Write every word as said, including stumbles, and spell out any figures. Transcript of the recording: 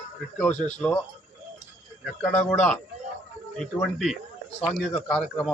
టిడ్కో హౌసెస్లో ఎక్కడా కూడా ఎటువంటి సాంఘిక కార్యక్రమాలు.